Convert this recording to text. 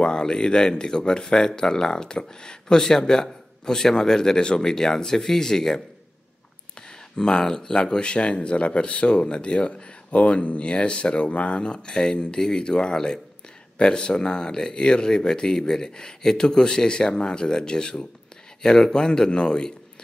Uguale, identico, perfetto all'altro. Possiamo avere delle somiglianze fisiche, ma la coscienza, la persona di ogni essere umano è individuale, personale, irripetibile, e tu così sei amato da Gesù. E allora quando noi